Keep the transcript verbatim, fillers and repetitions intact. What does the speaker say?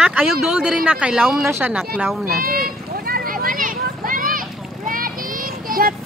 Ayog dool diri na kay lawom na siya nak, lawom na. Get.